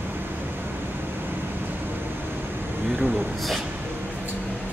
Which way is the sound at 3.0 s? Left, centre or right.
Right.